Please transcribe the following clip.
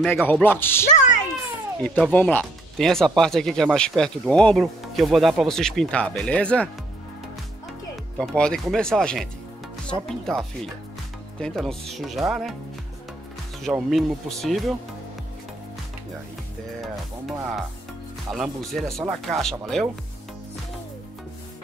Mega Roblox? Nice! Então vamos lá. Tem essa parte aqui que é mais perto do ombro, que eu vou dar pra vocês pintar, beleza? Ok. Então podem começar, gente. Só pintar, filha. Tenta não se sujar, né? Sujar o mínimo possível. E aí, vamos lá. A lambuzeira é só na caixa, valeu? Sim.